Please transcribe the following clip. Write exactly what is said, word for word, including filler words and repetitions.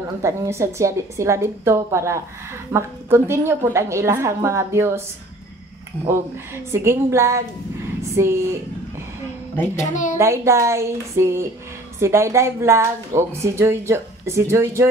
Unta ninyo sad siya sila didto para mag-continue pod ang ilahang mga views. Og si Ging Vlog, si Dayday. Dayday, si si Dayday Vlog og si Joy Joy, si Joy Joy.